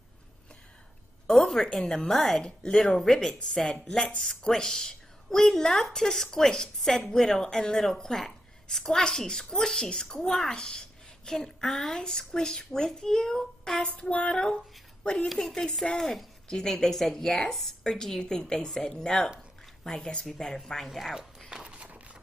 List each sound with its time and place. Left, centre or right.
1.2 s a woman's voice: centre
13.7 s a woman's voice: centre
15.2 s a woman's voice: centre
21.5 s walk: centre